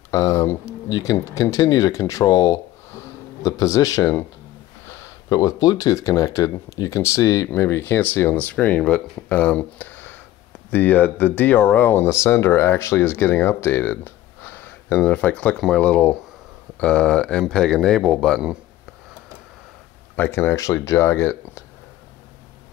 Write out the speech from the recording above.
You can continue to control the position, but with Bluetooth connected, you can see, maybe you can't see on the screen, but the DRO on the sender actually is getting updated. And then if I click my little MPEG enable button, I can actually jog it.